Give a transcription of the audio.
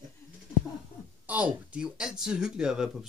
Og det er jo altid hyggeligt at være på.